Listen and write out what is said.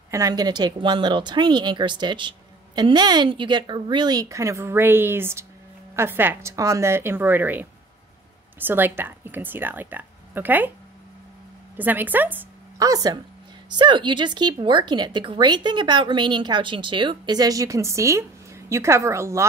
And I'm going to take one little tiny anchor stitch, and then you get a really kind of raised effect on the embroidery. So like that, you can see that like that, okay? Does that make sense? Awesome. So you just keep working it. The great thing about Romanian couching too is, as you can see, you cover a lot.